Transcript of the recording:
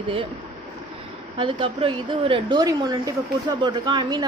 இது. அதுக்கப்புறம் இது ஒரு டோரிமோன்ட்டு இப்போ புதுசாக போட்டிருக்கான். ஐ மீன்.